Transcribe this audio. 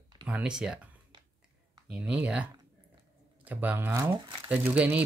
Manis ya. Ini ya, Sebangau. Dan juga ini